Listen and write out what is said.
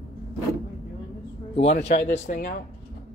You want to try this thing out?